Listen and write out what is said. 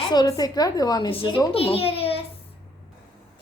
Sonra tekrar devam edeceğiz. Pişirip Oldu mu? geliyoruz.